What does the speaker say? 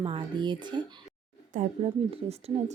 মা দিয়েছে। তারপর আমি ড্রেসটা না।